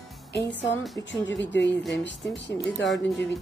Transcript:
En son 3. videoyu izlemiştim. Şimdi 4.